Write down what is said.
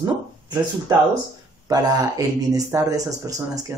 ¿no? Resultados para el bienestar de esas personas que han